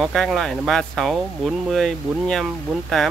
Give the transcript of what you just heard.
Có các loại là 36, 40, 45, 48.